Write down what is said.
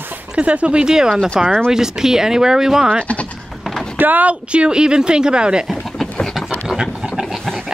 Because that's what we do on the farm. We just pee anywhere we want. Don't you even think about it.